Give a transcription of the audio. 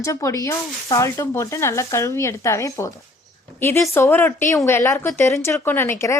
மஞ்சள் பொடியும் சால்ட்டும் போட்டு நல்லா கழுவி எடுத்தாவே போதும். இது சுவரொட்டி உங்கள் எல்லாருக்கும் தெரிஞ்சிருக்கும்னு நினைக்கிறேன்.